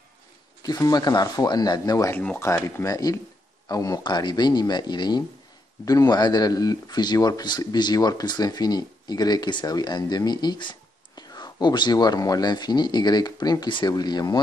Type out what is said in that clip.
كيف ما كنعرفوا أن عندنا واحد المقارب مائل أو مقاربين مائلين ذو المعادلة في جوار بجوار plus l'infini y كيساوي un demi x، وبجوار moins l'infini y prime كيساوي ليا moins.